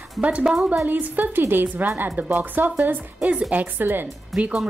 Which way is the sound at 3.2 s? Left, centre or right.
Centre.